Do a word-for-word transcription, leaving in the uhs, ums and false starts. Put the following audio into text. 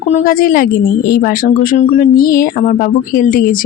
কোনো কাজেই লাগেনি। এই বাসন কোসনগুলো নিয়ে আমার বাবু খেলতে গেছে।